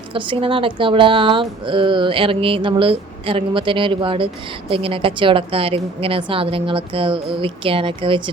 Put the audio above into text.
കുറച്ചിങ്ങനെ നടക്കുക. അവിടെ ഇറങ്ങി നമ്മൾ ഇറങ്ങുമ്പോൾ തന്നെ ഒരുപാട് ഇങ്ങനെ കച്ചവടക്കാരും ഇങ്ങനെ സാധനങ്ങളൊക്കെ വിൽക്കാനൊക്കെ വെച്ചിട്ട്.